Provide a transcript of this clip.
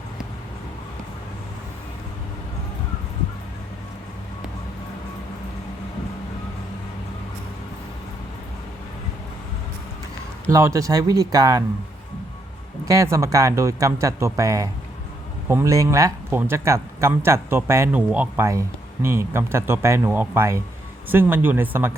เราจะใช้วิธีการ แก้สมการโดยกำจัดตัวแปร ผมเล็งและผมจะกำจัดตัวแปรหนูออกไป นี่กำจัดตัวแปรหนูออกไป ซึ่งมันอยู่ในสม